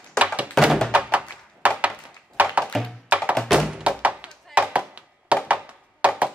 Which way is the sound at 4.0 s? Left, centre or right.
Right.